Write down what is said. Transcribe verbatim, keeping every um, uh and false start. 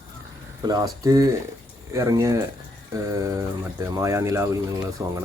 ഇപ്പോൾ ലാസ്റ്റ് ഇറങ്ങിയ ഏഹ്, മറ്റേ മായാനിലാവിൽ എന്നുള്ള സോങ്ങാണ്.